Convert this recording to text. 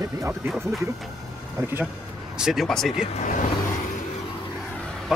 Bem alta, bem profunda aqui, viu? Olha aqui já. Cedeu o passeio aqui.